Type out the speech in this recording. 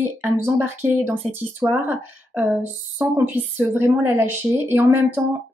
À nous embarquer dans cette histoire sans qu'on puisse vraiment la lâcher et en même temps.